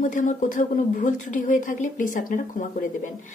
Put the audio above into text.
মধ্যে আমার কোথাও কোনো ভুল ত্রুটি হয়ে থাকলে প্লিজ আপনারা ক্ষমা করে দেবেন।